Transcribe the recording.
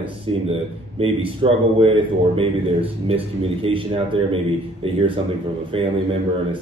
Seem to maybe struggle with, or maybe there's miscommunication out there. Maybe they hear something from a family member and it's